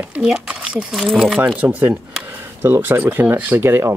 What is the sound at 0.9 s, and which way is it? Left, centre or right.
Speech, centre.